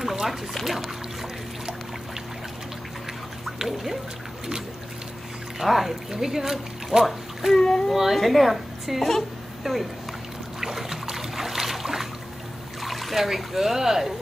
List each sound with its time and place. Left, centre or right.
0.0 s boat: centre
3.5 s a sound: centre
5.6 s a child's voice: centre
7.5 s speech: left
7.9 s a woman's voice: centre
9.6 s speech: centre
10.6 s a sound: centre
12.8 s speech: centre